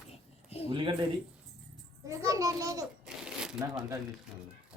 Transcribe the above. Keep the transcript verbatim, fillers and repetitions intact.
ఉల్లిగడ్డ ఇది. ఉల్లిగడ్డ లేదు. ఇందాక వంకాయలు తీసుకున్నాను.